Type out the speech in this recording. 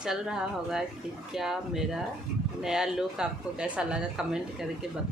चल रहा होगा कि क्या मेरा नया लुक आपको कैसा लगा, कमेंट करके।